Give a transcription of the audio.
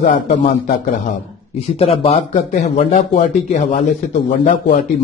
रुपये मन तक रहा। इसी तरह बात करते हैं वंडा क्वालिटी के हवाले से, तो वंडा क्वालिटी।